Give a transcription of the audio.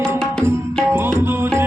কত।